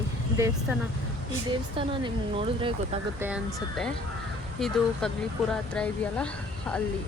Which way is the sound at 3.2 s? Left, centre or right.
Centre.